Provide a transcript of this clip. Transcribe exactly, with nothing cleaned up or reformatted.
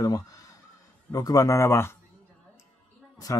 ども、ろくばん、ななばん。さあ、